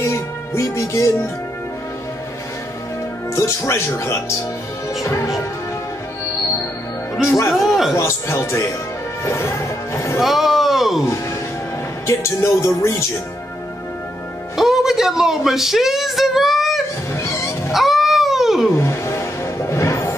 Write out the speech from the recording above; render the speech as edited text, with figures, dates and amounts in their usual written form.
We begin the treasure hunt. What is that? Travel across Paldea. Oh! Get to know the region. Oh, we got little machines to ride? Oh!